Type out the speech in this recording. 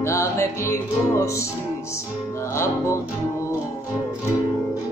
Να με πληγώσεις, να πονώ.